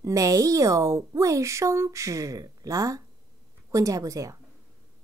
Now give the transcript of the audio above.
没有卫生纸了。 혼자 해보세요.